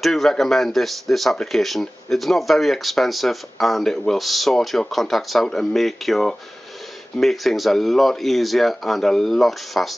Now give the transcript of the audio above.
Do recommend this application. It's not very expensive and it will sort your contacts out and make things a lot easier and a lot faster.